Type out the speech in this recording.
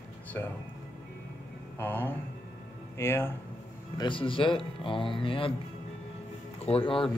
So, yeah, this is it. Yeah, courtyard.